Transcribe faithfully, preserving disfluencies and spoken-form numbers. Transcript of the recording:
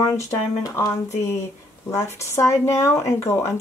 Orange diamond on the left side now and go under.